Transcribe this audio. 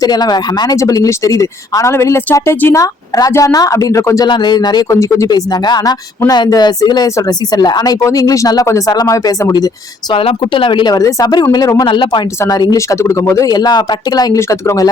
தெரியல, manageable English தெரியுது. ஆனாலும் வெளியில ஸ்ட்ராட்டஜினா ராஜானா அப்படின்ற கொஞ்சம் எல்லாம் நிறைய நிறைய கொஞ்சம் கொஞ்சம் பேசினாங்க. ஆனா முன்ன இந்த இதுல சொல்றேன் சீசன்ல. ஆனா இப்போ வந்து இங்கிலீஷ் நல்லா கொஞ்சம் சரளமாவே பேச முடியுது. ஸோ அதெல்லாம் குட்டெல்லாம் வெளியில வருது. சபரி உண்மையிலே ரொம்ப நல்ல பாயிண்ட் சொன்னார். இங்கிலீஷ் கத்துக் கொடுக்கும்போது எல்லா ப்ராக்டிகலா இங்கிலீஷ் கத்துக்கிறவங்க.